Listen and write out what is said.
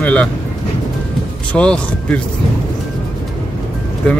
Elə çox bir demək.